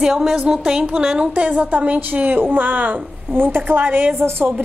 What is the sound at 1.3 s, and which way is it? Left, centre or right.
A woman's voice, right.